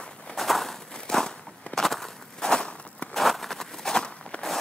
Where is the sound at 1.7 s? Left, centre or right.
Centre.